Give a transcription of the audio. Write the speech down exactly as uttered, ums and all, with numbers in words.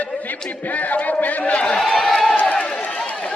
สิบนี่แพ้บ่เป็นนะ